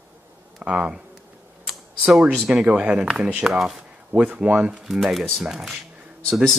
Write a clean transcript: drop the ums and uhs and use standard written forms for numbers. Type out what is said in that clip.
So we're just going to go ahead and finish it off with one Mega Smash. So this